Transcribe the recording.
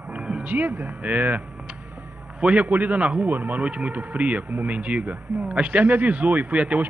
Me diga. É. Foi recolhida na rua numa noite muito fria, como mendiga. Nossa. A Esther me avisou e fui até o